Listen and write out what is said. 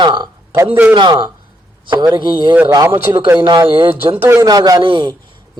పందైనా, చివరికి ఏ రామచిలుకైనా ఏ జంతువైనా కానీ.